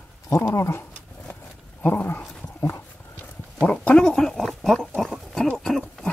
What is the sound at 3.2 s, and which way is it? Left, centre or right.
Clip-clop, left.